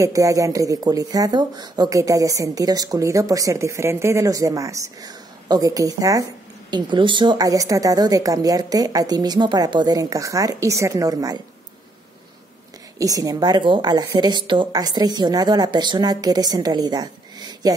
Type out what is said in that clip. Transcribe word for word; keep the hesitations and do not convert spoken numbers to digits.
Que te hayan ridiculizado o que te hayas sentido excluido por ser diferente de los demás, o que quizás incluso hayas tratado de cambiarte a ti mismo para poder encajar y ser normal. Y sin embargo, al hacer esto, has traicionado a la persona que eres en realidad y